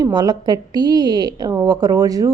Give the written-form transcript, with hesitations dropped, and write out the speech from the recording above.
మొలకట్టి ఒకరోజు.